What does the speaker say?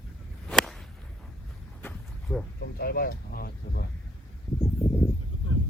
좀 짧아요. 아, 제발.